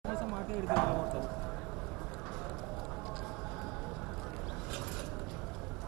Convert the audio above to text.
కోసం అటు ఇటు తిరగకూడదు.